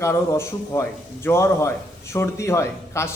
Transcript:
কারোর অসুখ হয়, জ্বর হয়, সর্দি হয়, কাশি।